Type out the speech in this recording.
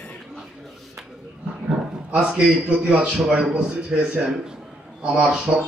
আজকে এই প্রতিবাদ সভায় উপস্থিত হয়েছেন আমার সব।